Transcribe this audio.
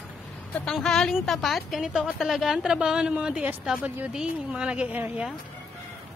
Sa tanghaling tapat, ganito ko talaga ang trabaho ng mga DSWD, yung mga nag-area.